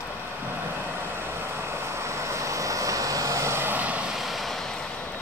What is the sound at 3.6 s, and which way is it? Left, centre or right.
Vehicle, right.